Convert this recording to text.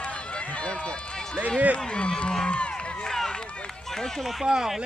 Late hit. Personal foul.